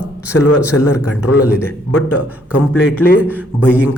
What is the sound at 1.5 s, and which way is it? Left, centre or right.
Speech, centre.